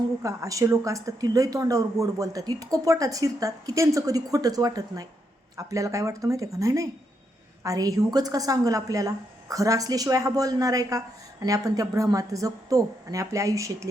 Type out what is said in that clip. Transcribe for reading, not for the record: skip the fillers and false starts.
सांगू का, असे लोक असतात ती लय तोंडावर गोड बोलतात, इतकं पोटात शिरतात की त्यांचं कधी खोटंच वाटत नाही. आपल्याला काय वाटतं माहिती आहे का? नाही नाही, अरे ही उगाच का सांगल आपल्याला, खरं असल्याशिवाय हा बोलणार आहे का? आणि आपण त्या भ्रमात जगतो आणि आपल्या आयुष्यातले.